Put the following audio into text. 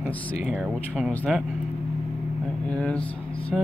Let's see here, which one was that? That is